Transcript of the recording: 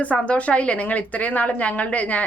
സന്തോഷമായില്ലേ? നിങ്ങൾ ഇത്രയും നാളും ഞങ്ങളുടെ